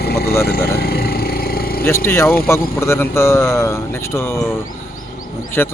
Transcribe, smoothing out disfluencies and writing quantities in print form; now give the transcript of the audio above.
ಮತದಾರರಿದ್ದಾರೆ. ಎಷ್ಟು ಯಾವ ಭಾಗಕ್ಕೆ ಕೊಡ್ತಾರೆ ಅಂತ ನೆಕ್ಸ್ಟು ಕ್ಷೇತ್ರ.